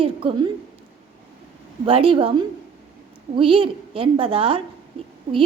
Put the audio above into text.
நிற்கும் வடிவம் உயிர் என்பதால்.